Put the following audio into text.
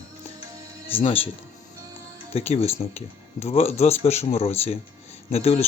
Значить, такі висновки. У 2021 році, не дивлячись